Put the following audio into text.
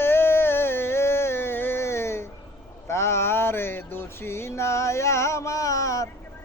তারে দোষী নাই আমার।